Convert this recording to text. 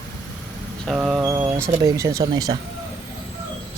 So, nasa na ba yung sensor na isa?